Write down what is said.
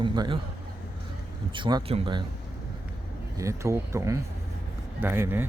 인가요? 중학교인가요? 예, 도곡동 라인에.